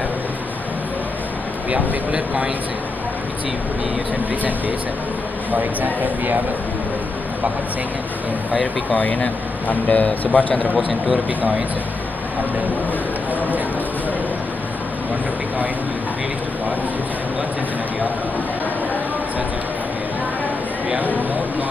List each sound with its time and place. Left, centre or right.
1.7 s speech: right
5.5 s speech: right
8.9 s speech: left